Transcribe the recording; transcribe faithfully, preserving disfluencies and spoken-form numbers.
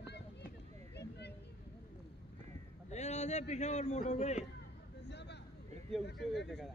Peshawar motorway.